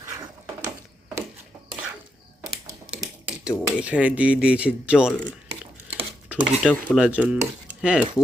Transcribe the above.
তো এখানে দিয়ে দিয়েছে জল সুজিটা ফোলার জন্য। হ্যাঁ।